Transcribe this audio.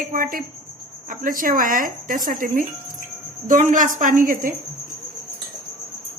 एक वाटी आपलं शेवाया आहे, त्यासाठी मी 2 ग्लास पाणी घेते.